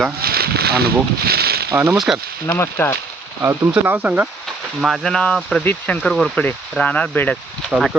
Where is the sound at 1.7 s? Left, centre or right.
Right.